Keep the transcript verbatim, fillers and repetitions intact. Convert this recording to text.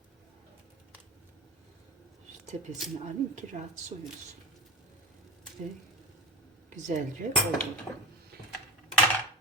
Şu tepesini alayım ki rahat soyulsun. Ve güzelce oldu.